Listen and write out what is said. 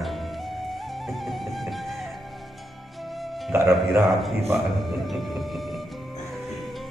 Nggak rapi-rapi, Pak.